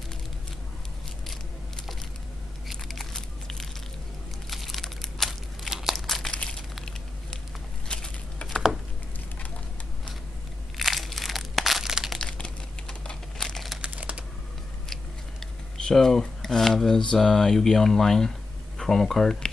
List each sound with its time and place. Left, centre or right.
2.7 s a sound: centre
4.5 s crumpling: centre
7.9 s a sound: centre
10.8 s crumpling: centre
12.2 s crumpling: centre
13.7 s computer keyboard: centre
15.9 s speech: centre